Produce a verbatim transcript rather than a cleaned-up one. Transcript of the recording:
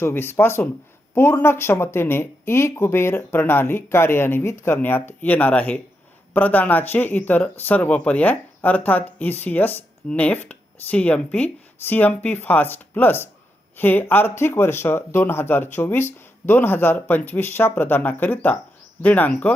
चोवीसपासून पूर्ण क्षमतेने ई कुबेर प्रणाली कार्यान्वित करण्यात येणार आहे. प्रदानाचे इतर सर्व पर्याय अर्थात E C S, NEFT, C M P, C M P fast plus हे आर्थिक वर्ष दोन हजार चोवीस दोन हजार पंचवीसच्या प्रदानाकरिता दिनांक.